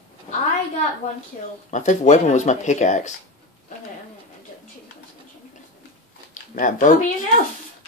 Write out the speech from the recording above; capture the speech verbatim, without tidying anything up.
I got one kill. My favorite weapon was my pickaxe. Okay, okay, I don't change my skin, change my skin. Matt, vote. I'll be an elf.